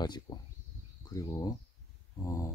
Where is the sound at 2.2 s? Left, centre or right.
Left.